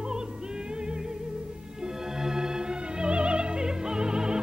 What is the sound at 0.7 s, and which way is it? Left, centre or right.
Music, right.